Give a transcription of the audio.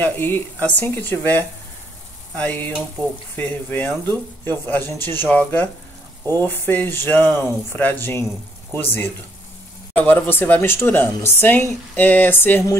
E assim que tiver aí um pouco fervendo, a gente joga o feijão fradinho cozido. Agora você vai misturando, sem ser muito.